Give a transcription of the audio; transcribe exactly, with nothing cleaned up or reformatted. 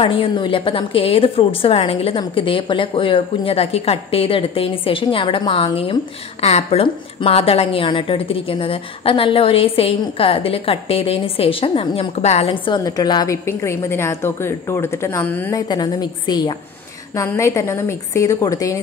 പണിയൊന്നുമില്ല. അപ്പം നമുക്ക് ഏത് ഫ്രൂട്ട്സ് വേണമെങ്കിലും നമുക്ക് ഇതേപോലെ കുഞ്ഞതാക്കി കട്ട് ചെയ്തെടുത്തതിന് ശേഷം ഞാൻ ഇവിടെ മാങ്ങയും ആപ്പിളും മാതളങ്ങയാണ് കേട്ടോ എടുത്തിരിക്കുന്നത്. അത് നല്ല ഒരേ സെയിം ഇതിൽ കട്ട് ചെയ്തതിന് ശേഷം നമുക്ക് ബാലൻസ് വന്നിട്ടുള്ള ആ വിപ്പിംഗ് ക്രീം ഇതിനകത്തേക്ക് ഇട്ട് കൊടുത്തിട്ട് നന്നായി തന്നെ ഒന്ന് മിക്സ് ചെയ്യാം. നന്നായി തന്നെ ഒന്ന് മിക്സ് ചെയ്ത് കൊടുത്തതിന്